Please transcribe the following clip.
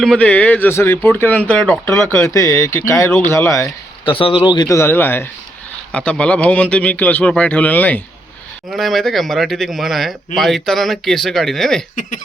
मध्ये जसं रिपोर्ट केल्यानंतर डॉक्टरला कळते की काय रोग झाला आहे, तसाच रोग इथं झालेला आहे. आता मला भाऊ म्हणते मी क्लचवर पाय ठेवलेला नाही. म्हण आहे माहिती आहे का, मराठीत एक म्हण आहे, पायताना ना केस काढी नाही.